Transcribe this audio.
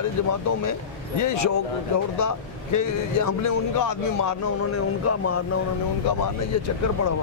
जमातों में ये शौक छोड़ता कि हमने उनका आदमी मारना, उन्होंने उनका मारना, उन्होंने उनका मारना, ये चक्कर पड़ा हुआ।